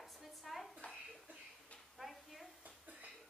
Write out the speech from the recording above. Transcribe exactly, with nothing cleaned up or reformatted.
Switch side. Right here.